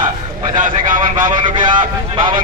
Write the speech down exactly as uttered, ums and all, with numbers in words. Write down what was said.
पचास इक्यावन बावन रुपया बावन।